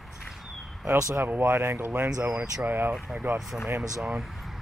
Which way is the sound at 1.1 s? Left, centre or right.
Right.